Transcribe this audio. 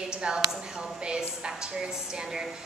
Developed some health-based bacteria standard.